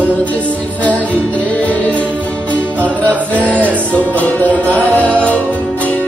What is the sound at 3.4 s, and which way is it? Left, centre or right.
Music, left.